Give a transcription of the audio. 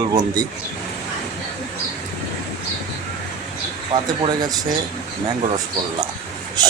বন্দি। পাতে পড়ে গেছে ম্যাঙ্গো রসগোল্লা।